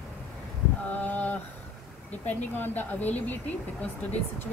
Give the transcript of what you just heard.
Depending on the availability, because today's situation.